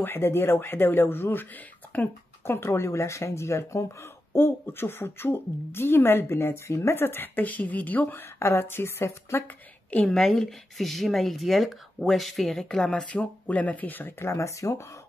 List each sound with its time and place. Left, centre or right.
0.0 s speech: left
2.4 s speech: left
10.0 s speech: centre; by 14.3 s left
14.3 s speech: left